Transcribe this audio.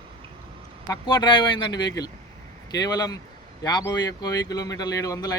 తక్కువ డ్రైవ్ అయిందండి వెహికల్. కేవలం 51,000 కిలోమీటర్లు, 700.